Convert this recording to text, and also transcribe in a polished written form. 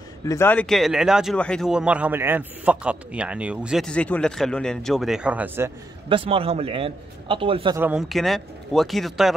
لذلك العلاج الوحيد هو مرهم العين فقط يعني، وزيت الزيتون لا تخلون لأن الجو بدا يحر هسه، بس مرهم العين أطول فترة ممكنة، وأكيد الطير.